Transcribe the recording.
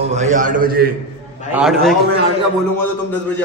भाई 8 बजे। 8 बजे। मैं 8 का बोलूंगा तो तुम 10 बजे।